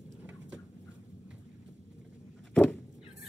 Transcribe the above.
(no speech)